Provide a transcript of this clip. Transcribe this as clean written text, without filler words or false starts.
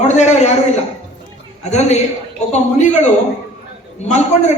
ನೋಡದೇ ಇರೋರು ಯಾರೂ ಇಲ್ಲ. ಅದರಲ್ಲಿ ಒಬ್ಬ ಮುನಿಗಳು ಮಲ್ಕೊಂಡಿರೋ.